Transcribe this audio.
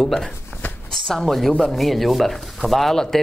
Ljubav. Samo ljubav nije ljubav. Hvala tebi.